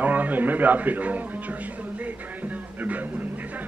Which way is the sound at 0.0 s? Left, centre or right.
Right.